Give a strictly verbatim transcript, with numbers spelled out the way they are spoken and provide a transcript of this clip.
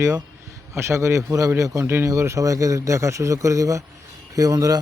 আশা করি পুরো video continue করে সবাইকে দেখার সুযোগ করে দিবা প্রিয় বন্ধুরা।